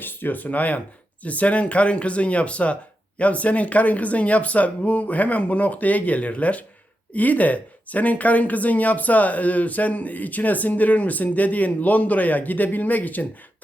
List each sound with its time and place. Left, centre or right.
0.0 s speech: left